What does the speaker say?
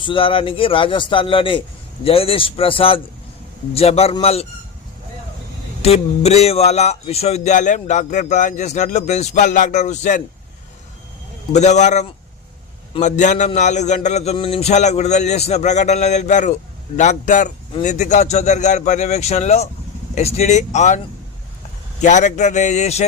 సుధారానికి రాజస్థాన్లోని జగదీష్ ప్రసాద్ జబర్మల్ టిబ్రీవాలా విశ్వవిద్యాలయం డాక్టరేట్ ప్రదానం చేసినట్లు ప్రిన్సిపాల్ డాక్టర్ హుస్సేన్ బుధవారం మధ్యాహ్నం 4:09 విడుదల చేసిన ప్రకటనలో తెలిపారు. డాక్టర్ నితికా చౌదరి గారి పర్యవేక్షణలో STD on characterisation.